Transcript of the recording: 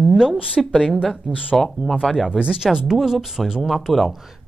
Não se prenda em só uma variável. Existem as duas opções, um natural.